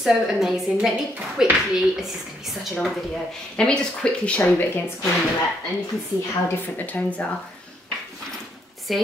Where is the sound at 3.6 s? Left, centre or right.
Centre.